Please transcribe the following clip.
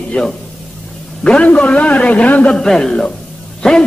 Gran collare e gran cappello. Senza.